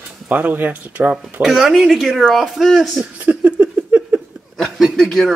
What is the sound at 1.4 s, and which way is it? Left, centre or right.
Speech, centre.